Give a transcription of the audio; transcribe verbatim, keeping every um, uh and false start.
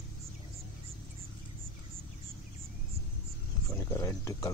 చూడండి, ఇక్కడ red colour.